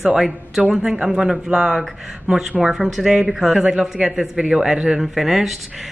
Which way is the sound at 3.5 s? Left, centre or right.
Centre.